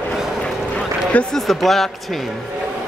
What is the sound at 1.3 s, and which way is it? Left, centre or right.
Speech, centre.